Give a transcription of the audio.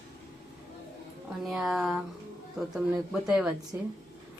અને આ તો તમને બતાવ્યા જ છે.